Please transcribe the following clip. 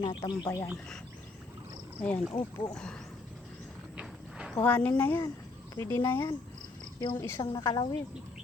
Natambayan. Ayan, upo. Kuhanin na yan. Pwede na yan. Yung isang nakalawit.